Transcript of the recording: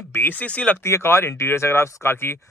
Basic सी लगती है car interior से अगर आप इस कार की।